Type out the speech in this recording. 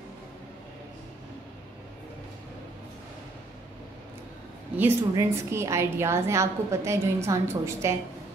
ये स्टूडेंट्स की आइडियाज़ हैं। आपको पता है जो इंसान सोचता है।